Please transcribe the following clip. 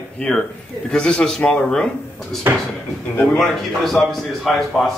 Here, because this is a smaller room, the space in it. But we want to keep this obviously as high as possible.